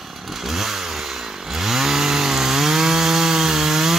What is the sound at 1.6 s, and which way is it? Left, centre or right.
Chainsaw, centre.